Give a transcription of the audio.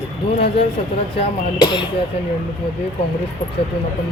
2017च्या महापालिकेच्या निवडणुकीमध्ये काँग्रेस पक्षातून आपण.